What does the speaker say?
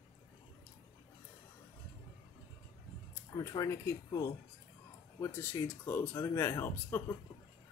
I'm trying to keep cool with the shades closed. I think that helps.